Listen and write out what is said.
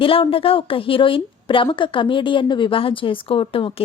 ఇలా ఉండగా ఒక హీరోయిన్ ప్రముఖ కమేడియన్ను వివాహం చేసుకోవటం ఒక